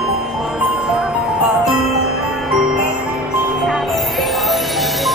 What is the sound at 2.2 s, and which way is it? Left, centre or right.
Glockenspiel, centre.